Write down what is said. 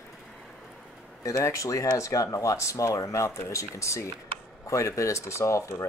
It actually has gotten a lot smaller amount though, as you can see. Quite a bit is dissolved already.